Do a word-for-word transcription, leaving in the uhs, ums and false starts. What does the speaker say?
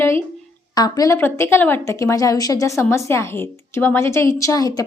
आपल्याला प्रत्येकाला वाटतं की माझ्या आयुष्यात ज्या समस्या आहेत किंवा माझ्या ज्या इच्छा आहेत त्या.